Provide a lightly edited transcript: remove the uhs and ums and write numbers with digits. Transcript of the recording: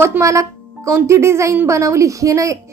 मला कोणती डिझाईन बनवली हे नाही.